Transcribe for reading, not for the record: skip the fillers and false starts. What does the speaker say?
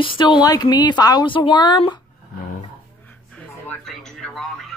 Still like me if I was a worm? No. Like they do to Ronnie.